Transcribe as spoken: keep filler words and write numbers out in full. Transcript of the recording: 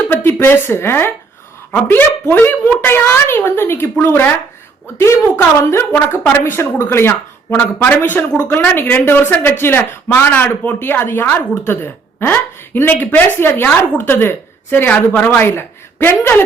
பத்தி பேசு. அப்படியே பொய் மூட்டையா நீ வந்து இன்னைக்கு புழுவுற. திமுக வந்து உனக்கு பர்மிஷன் கொடுக்கலையாம். உனக்கு பர்மிஷன் கொடுக்கலன்னா இன்னைக்கு ரெண்டு வருஷம் கட்சியில மாநாடு போட்டி அது யார் கொடுத்தது? இன்னைக்கு பேசி அது யார் கொடுத்தது? சரி, அது பரவாயில்ல. பெண்களுக்கு.